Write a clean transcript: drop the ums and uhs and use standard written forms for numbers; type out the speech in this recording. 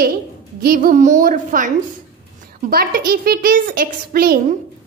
Give more funds. But if it is explained